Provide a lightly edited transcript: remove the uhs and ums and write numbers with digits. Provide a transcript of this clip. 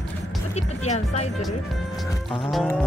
뿌띠뿌띠한 사이드를. 아.